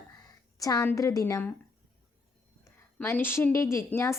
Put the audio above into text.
ചാന്ദ്രദിനം. മനുഷ്യന്റെ ജിജ്ഞാസ.